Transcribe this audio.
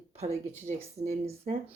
Para geçecek sizin elinize.